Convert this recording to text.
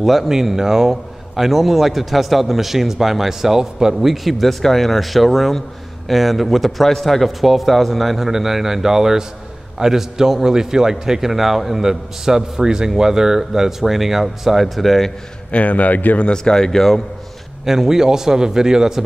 Let me know. I normally like to test out the machines by myself, but we keep this guy in our showroom, and with the price tag of $12,999, I just don't really feel like taking it out in the sub-freezing weather that it's raining outside today and giving this guy a go. And we also have a video that's